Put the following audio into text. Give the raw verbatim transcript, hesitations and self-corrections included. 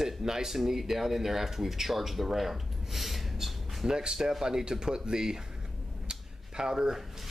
Sit nice and neat down in there after we've charged the round. Next step, I need to put the powder.